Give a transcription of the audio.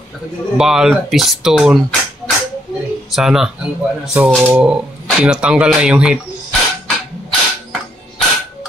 Valve, piston, sana. So, tinatanggal na yung head.